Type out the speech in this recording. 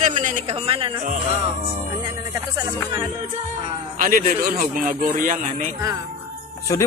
Man na nikahuman ano. Oo. Anya na nakatusa lang mga mahal. Ani doon hog mga goryang ani. Ah. So di.